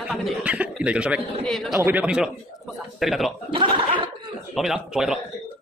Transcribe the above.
I nei kan hre vek. A mawpui bial pahnih sawi rawh. Terina tawh. Lawmin a, hruai tawh.